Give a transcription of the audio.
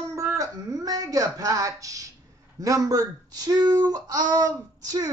Number Mega Patch, number 2 of 2.